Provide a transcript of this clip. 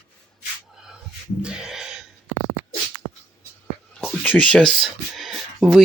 Хочу зараз.